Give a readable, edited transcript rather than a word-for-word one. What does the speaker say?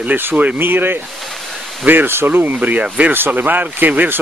Le sue mire verso l'Umbria, verso le Marche, verso